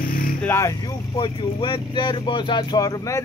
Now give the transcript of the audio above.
لس جُوک پو چُوبید زیربو سہ ژھورمید۔